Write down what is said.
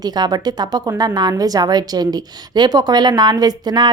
కాబట్టి తప్పకుండా non veg avoid చేయండి. రేపు ఒకవేళ నాన్ వెజ్ తినాలి.